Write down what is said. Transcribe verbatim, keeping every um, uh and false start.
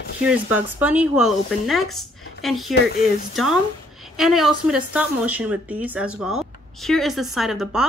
Here is Bugs Bunny, who I'll open next, and here is Dom. And I also made a stop motion with these as well. Here is the side of the box.